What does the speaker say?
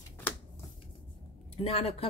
Nine of Cups.